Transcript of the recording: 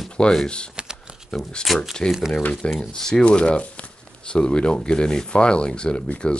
Place. Then we can start taping everything and seal it up so that we don't get any filings in it, because